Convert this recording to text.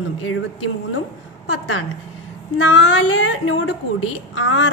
73ഉം 10ആണ്. 4നോട് കൂടി 6.